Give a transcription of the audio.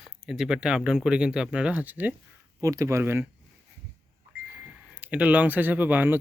এই জিপারটা up down করে কিন্তু আপনারা হচ্ছে যে পরতে পারবেন। এটা লং সাইজ হবে 52।